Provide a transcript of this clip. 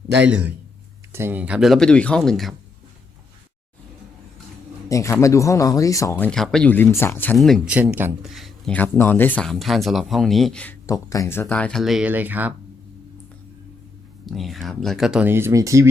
ได้เลย ใช่ครับเดี๋ยวเราไปดูอีกห้องหนึ่งครับ นี่ครับมาดูห้องนอนห้องที่2กันครับก็อยู่ริมสระชั้น1เช่นกัน นี่ครับนอนได้3ท่านสำหรับห้องนี้ตกแต่งสไตล์ทะเลเลยครับ นี่ครับแล้วก็ตัวนี้จะมีทีวี